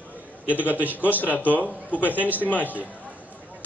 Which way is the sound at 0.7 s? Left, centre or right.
Right.